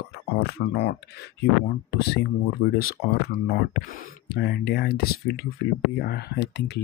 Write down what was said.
or not, you want to see more videos or not. And yeah, this video will be I think.